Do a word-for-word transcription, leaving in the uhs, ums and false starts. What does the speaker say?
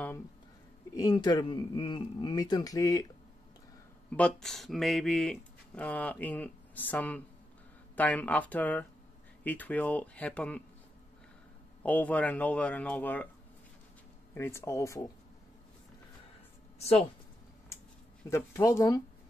Intermittently, but maybe uh, in some time after it will happen over and over and over, and it's awful. So the problem.